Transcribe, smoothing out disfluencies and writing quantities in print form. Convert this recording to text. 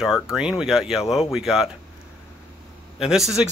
Dark green, we got yellow, we got, and this is